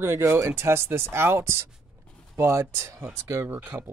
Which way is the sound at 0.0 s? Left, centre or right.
Right.